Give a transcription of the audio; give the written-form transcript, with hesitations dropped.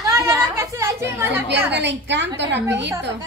No, yo lo que sí, ahí chingo Se pierde el encanto rapidito.